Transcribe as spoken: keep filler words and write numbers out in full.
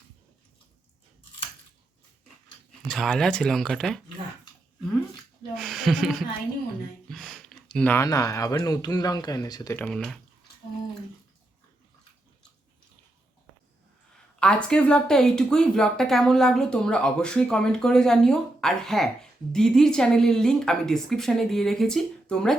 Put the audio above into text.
ঝাল আছে লঙ্কাটায়? না। হুম। লঙ্কা এখনো খাইনি মনে হয়। না না, আবার নতুন লঙ্কা এনেছো তো এটা মনে হয়। ও। আজকের ব্লগটা এইটুকুই। ব্লগটা কেমন লাগলো তোমরা অবশ্যই কমেন্ট করে জানিও। আর হ্যাঁ, দিদির চ্যানেলের লিঙ্ক আমি ডিসক্রিপশানে দিয়ে রেখেছি, তোমরা।